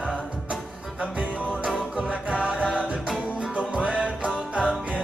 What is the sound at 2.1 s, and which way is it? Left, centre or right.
Music, centre.